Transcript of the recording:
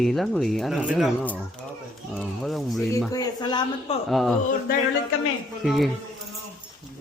Langoy, ano, ganun, oo. Okay. Oo, walang problema. Sige kuya, salamat po. Oo. Order ulit kami. Sige.